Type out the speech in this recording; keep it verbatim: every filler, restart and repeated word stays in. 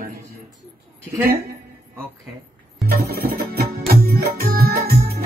दीजिए, ठीक है? ओके।